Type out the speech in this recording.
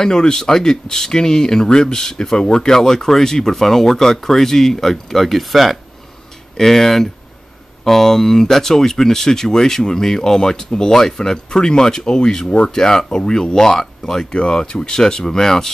Notice I get skinny and ribs if I work out like crazy, but if I don't work like crazy, I get fat. And that's always been the situation with me all my life, and I've pretty much always worked out a real lot, like to excessive amounts.